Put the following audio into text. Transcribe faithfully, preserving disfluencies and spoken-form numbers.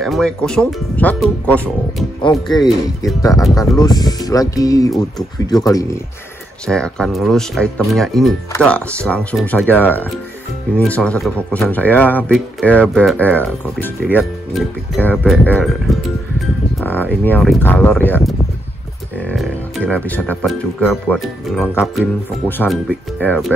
M W nol satu nol. Oke, kita akan lus lagi untuk video kali ini. Saya akan ngelus itemnya ini. Das, langsung saja. Ini salah satu fokusan saya, Big R B R. Kalau bisa dilihat, ini Big R B R. Nah, ini yang recolor ya. Eh, akhirnya bisa dapat juga buat melengkapin fokusan Big R B.